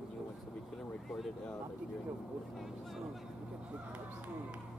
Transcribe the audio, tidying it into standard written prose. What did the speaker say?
New one, so we couldn't record it like during the time.